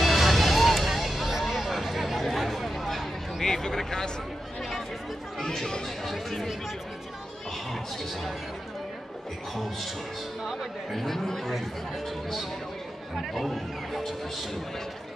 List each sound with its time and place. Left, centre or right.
0.0 s music: centre
1.5 s a sound: centre
3.4 s a sound: centre
5.4 s chatter: centre
10.6 s speech: centre
13.3 s speech: centre